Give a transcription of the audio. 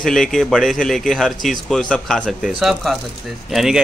से लेके बड़े से लेके हर चीज़ को सब खा सकते हैं इसको। सब खा सकते हैं। यानी कि।